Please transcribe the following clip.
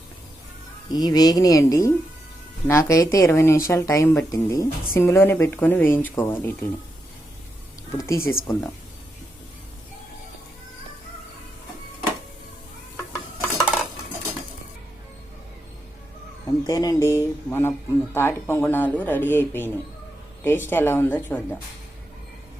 ఈ వేగినాయండి. నాకైతే 20 నిమిషాలు టైం పట్టింది. సిమ్లోనే పెట్టుకొని వేయించుకోవాలి వీటిని. ఇప్పుడు తీసేసుకుందాం. అంతేనండి, మన తాటి పొంగనాలు రెడీ అయిపోయినాయి. టేస్ట్ ఎలా ఉందో చూద్దాం.